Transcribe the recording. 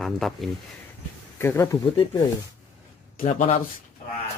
Mantap ini. Kira-kira bobotnya piro ya? 800.